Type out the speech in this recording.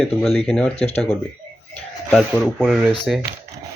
তোমরা লিখে নেওয়ার চেষ্টা করবে। তারপর উপরে রয়েছে।